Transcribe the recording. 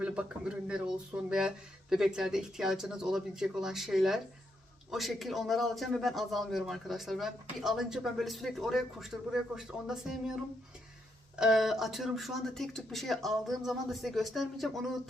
Böyle bakım ürünleri olsun veya bebeklerde ihtiyacınız olabilecek olan şeyler. O şekil onları alacağım ve ben az almıyorum arkadaşlar. Ben bir alınca ben böyle sürekli oraya koştur, buraya koştur, onu da sevmiyorum. Atıyorum şu anda tek tük bir şey aldığım zaman da size göstermeyeceğim. Onu.